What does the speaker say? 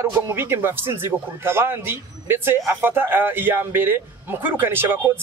Arugwa mu bigeme bafise inzigo kuruta abandi, ndetse afata iya mbere mu kwirukanisha abakozi.